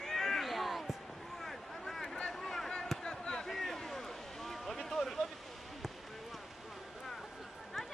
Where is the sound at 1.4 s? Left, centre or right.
Centre.